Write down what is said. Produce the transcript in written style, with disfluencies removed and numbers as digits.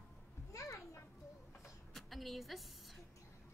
No, I'm not. I'm gonna use this.